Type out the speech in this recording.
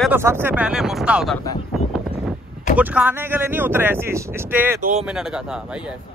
तो सबसे पहले मुफ्ता उतरता है, कुछ खाने के लिए नहीं उतरे, ऐसी स्टे 2 मिनट का था भाई ऐसी।